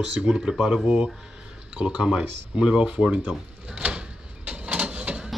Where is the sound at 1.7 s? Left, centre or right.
Right.